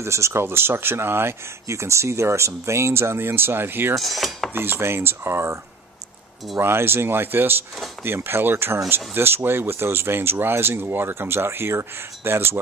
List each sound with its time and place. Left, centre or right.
0.0 s speech: right
4.0 s cutlery: centre
4.6 s speech: right
6.6 s speech: right